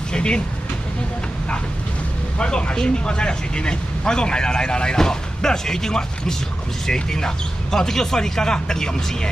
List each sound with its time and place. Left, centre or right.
0.1 s vehicle: left
2.3 s speech: left